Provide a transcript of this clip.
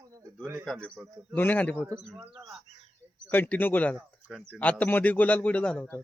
दोन्ही कांदे पळतो. दोन्ही खांदे पळतो, कंटिन्यू गुलाल. कंटिन्यू. आता मध्ये गुलाल कुठे झाला होता?